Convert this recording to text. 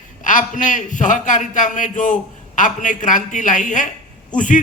आपने सहकारिता में जो आपने क्रांति लाई है, उसी।